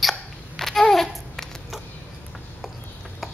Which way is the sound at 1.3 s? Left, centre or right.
Centre.